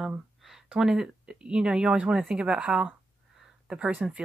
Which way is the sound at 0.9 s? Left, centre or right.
Centre.